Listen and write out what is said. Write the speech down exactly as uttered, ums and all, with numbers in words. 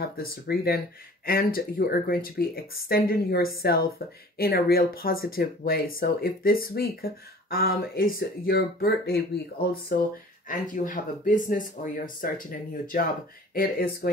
Have this reading, and you are going to be extending yourself in a real positive way. So if this week um, is your birthday week also, and you have a business or you're starting a new job, it is going